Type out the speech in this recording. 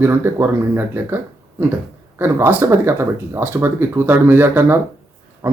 ఉంటే కోరం నిండినట్లు లెక్క ఉంటుంది. కానీ రాష్ట్రపతికి అట్లా పెట్టింది. రాష్ట్రపతికి 2/3 మెజార్టీ అన్నారు.